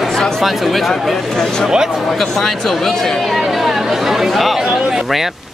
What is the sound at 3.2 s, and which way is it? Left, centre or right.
Speech, centre.